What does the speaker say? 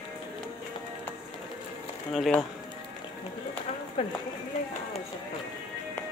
Ano liya?